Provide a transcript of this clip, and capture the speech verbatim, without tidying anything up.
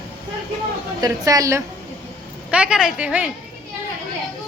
तर चाललं, काय करायचंय होय?